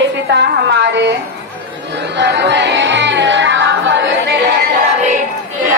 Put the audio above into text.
पिता हमारे।